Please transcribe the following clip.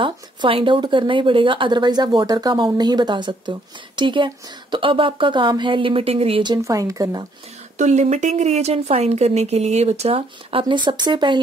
Find out करना ही पड़ेगा, otherwise आप वाटर का अमाउंट नहीं बता सकते हो। ठीक है, तो अब आपका काम है limiting reagent find करना। तो limiting reagent find करने के लिए बच्चा आपने सबसे पहले